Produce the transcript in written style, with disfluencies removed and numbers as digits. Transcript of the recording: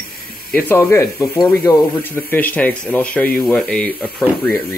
It's all good. Before we go over to the fish tanks, and I'll show you what a appropriate